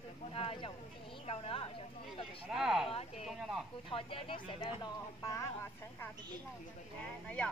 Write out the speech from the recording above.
Zaum thib ib nkaus na, zaum thib ib nkaus tam sim no ces kuv thov caw nej sawv daws los pab txhawb nqa tus tij laug no thiab na yom.